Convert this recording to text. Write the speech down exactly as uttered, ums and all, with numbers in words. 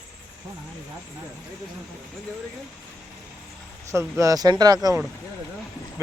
ಸ್ವಲ್ಪ ಸೆಂಟ್ರ್ ಹಾಕೊಂಬಿಡು.